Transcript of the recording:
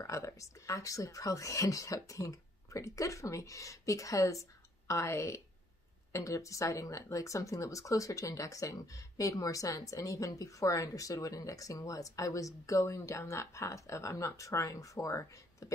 Others. Actually probably ended up being pretty good for me because I ended up deciding that like something that was closer to indexing made more sense. And even before I understood what indexing was, I was going down that path of I'm not trying for the